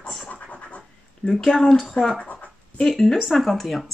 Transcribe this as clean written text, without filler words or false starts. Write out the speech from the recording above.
Le 43 et le 51.